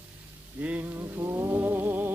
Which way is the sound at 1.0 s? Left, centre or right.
Right.